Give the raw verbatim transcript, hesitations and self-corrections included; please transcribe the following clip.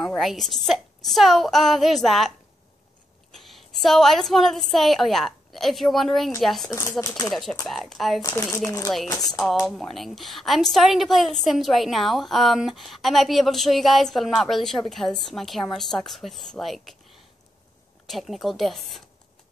Where I used to sit. So, uh, there's that. So I just wanted to say, oh yeah, if you're wondering, yes, this is a potato chip bag. I've been eating Lay's all morning. I'm starting to play The Sims right now. Um, I might be able to show you guys, but I'm not really sure because my camera sucks with, like, technical diff.